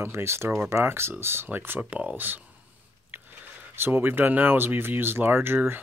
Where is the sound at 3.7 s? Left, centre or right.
Right.